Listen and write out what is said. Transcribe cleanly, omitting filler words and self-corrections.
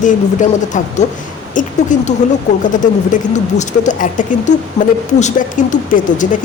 এই মুভিটার মধ্যে থাকতো, একটু কিন্তু হলেও কলকাতাতে মুভিটা কিন্তু বুস্ট পেতো, একটা কিন্তু মানে পুশব্যাক কিন্তু পেতো, যেটা।